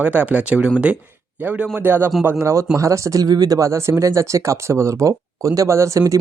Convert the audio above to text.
स्वागत आहे आपल्या आजच्या व्हिडिओमध्ये. या व्हिडिओमध्ये आज आपण बघणार आहोत महाराष्ट्रातील विविध बाजार समित्यांचे आजचे कापसा बाजारभाव. कोणत्या बाजार समिती.